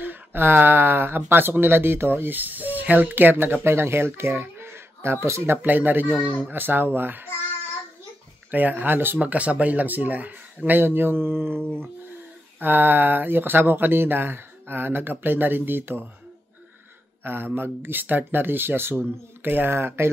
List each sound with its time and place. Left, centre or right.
0.0 s speech: right
8.5 s speech: right
17.2 s speech: right